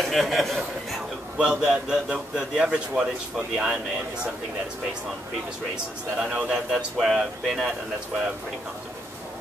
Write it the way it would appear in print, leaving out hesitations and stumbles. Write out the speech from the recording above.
Well, the average wattage for the Ironman is something that is based on previous races. That I know that that's where I've been at, and that's where I'm pretty comfortable.